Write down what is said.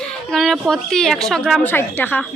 এখানে প্রতি 100 গ্রাম 60 টাকা।